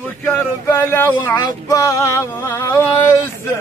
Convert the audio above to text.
وكربلاء وعباس.